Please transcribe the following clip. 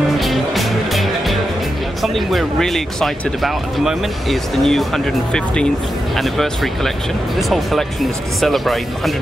Something we're really excited about at the moment is the new 115th anniversary collection. This whole collection is to celebrate